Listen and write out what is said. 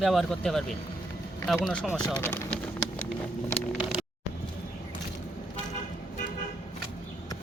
ব্যবহার করতে পারবে, তাও কোনো সমস্যা হবে না।